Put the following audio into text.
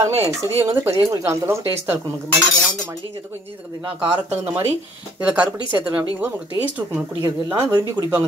எல்லாருமே சிறியவங்க வந்து பெரியவங்க குடிக்கலாம், அந்த அளவுக்கு டேஸ்ட்டாக இருக்கும் நமக்கு. மல்லி ஏன்னா வந்து மல்லியும் சேர்த்துக்கும் இஞ்சி சேர்த்துக்கும் பார்த்தீங்களா, காரத்துக்கு தகுந்த மாதிரி இதில் கருப்பட்டி சேர்த்துருவேன். அப்படிங்கும்போது நமக்கு டேஸ்ட் இருக்கும் குடிக்கிறதுக்கு. எல்லாம் விரும்பி குடிப்பாங்க.